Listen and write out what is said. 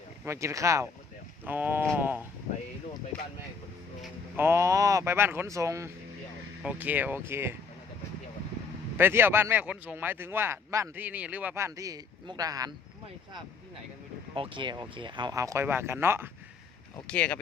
มากินข้าว อ๋อ ไปนู่นไปบ้านแม่ขนส่ง อ๋อ ไปบ้านขนส่ง ไปเที่ยว โอเค โอเค น่าจะไปเที่ยวกัน ไปเที่ยวบ้านแม่ขนส่งหมายถึงว่าบ้านที่นี่หรือว่าบ้านที่มุกดาหาร ไม่ทราบที่ไหนกันไม่รู้ โอเค โอเค เอาค่อยว่ากันเนาะ โอเคครับ